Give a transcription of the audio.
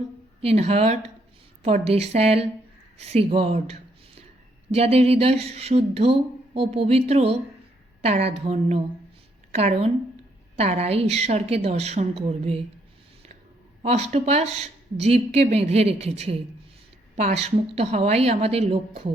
In heart, for they shall see God. যাদের হৃদয় শুদ্ধ ও পবিত্র তারা ধন্য, কারণ তারাই ঈশ্বরকে দর্শন করবে। অষ্টপাশ জীবকে বেঁধে রেখেছে। পাশমুক্ত হওয়াই আমাদের লক্ষ্য।